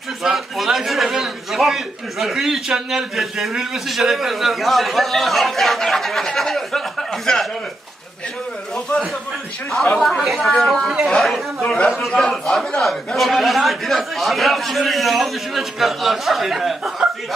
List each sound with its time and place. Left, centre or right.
0.2 s a man's voice: centre
8.9 s a man's voice: centre
10.0 s a man's voice: centre